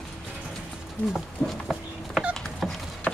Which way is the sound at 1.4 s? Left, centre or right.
Centre.